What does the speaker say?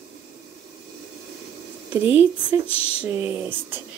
36.